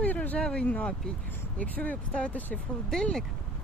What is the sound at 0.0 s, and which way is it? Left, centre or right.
Speech, left.